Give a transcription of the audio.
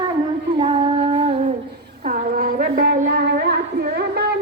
মানুষ নাই, খাওয়ার বেলায় আছে।